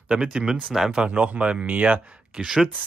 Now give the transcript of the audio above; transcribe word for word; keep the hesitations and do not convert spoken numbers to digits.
damit die Münzen einfach nochmal mehr geschützt.